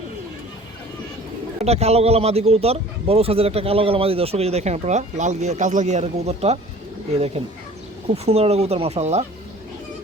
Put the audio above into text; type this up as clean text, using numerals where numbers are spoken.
একটা কালো গলা মাদি কবুতর, বড় সাইজের একটা কালো গলা মাদি দর্শক, এই যে দেখেন আপনারা লাল গিয়ে কাজলা গিয়ারের কবুতরটা, এই দেখেন খুব সুন্দর একটা কবুতর মাশাআল্লাহ।